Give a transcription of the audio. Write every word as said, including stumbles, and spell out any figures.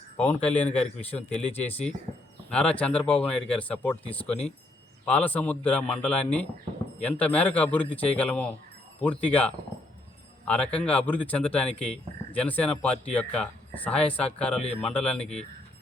పవన్ కళ్యాణ్ గారికి విషయం తెలియజేసి, నారా చంద్రబాబు నాయుడు గారి సపోర్ట్ తీసుకొని పాలసముద్ర మండలాన్ని ఎంత మేరకు అభివృద్ధి చేయగలమో పూర్తిగా ఆ రకంగా అభివృద్ధి చెందటానికి జనసేన పార్టీ యొక్క సహాయ సహకారాలు ఈ మండలానికి.